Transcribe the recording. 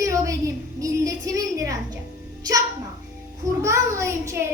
O benim, milletimindir ancak. Çatma, kurban olayım.